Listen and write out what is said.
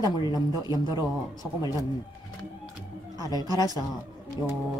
바닷물 염도로 소금을 넣은 알을 갈아서 요.